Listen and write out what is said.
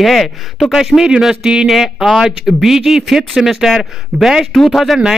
है। तो कश्मीर यूनिवर्सिटी ने आज BG 5th semester batch 2019।